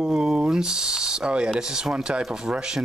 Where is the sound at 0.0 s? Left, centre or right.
Centre.